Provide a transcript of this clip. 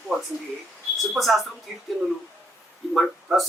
చెప్పుకోవాల్సింది శిల్పశాస్త్రం తీరుతెన్నులు. ప్రస్తుతం.